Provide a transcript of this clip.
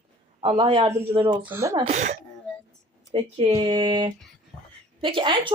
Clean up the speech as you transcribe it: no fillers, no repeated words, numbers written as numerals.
Allah yardımcıları olsun, değil mi? Evet. Peki. Peki en çok